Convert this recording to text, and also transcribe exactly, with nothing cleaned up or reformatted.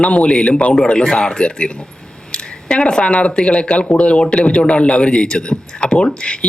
മണ്ണമൂലയിലും പൗണ്ടുകടയിലും സ്ഥാനാർത്ഥി നിർത്തിയിരുന്നു. ഞങ്ങളുടെ സ്ഥാനാർത്ഥികളെക്കാൾ കൂടുതൽ വോട്ട് ലഭിച്ചുകൊണ്ടാണല്ലോ അവർ ജയിച്ചത്. അപ്പോൾ.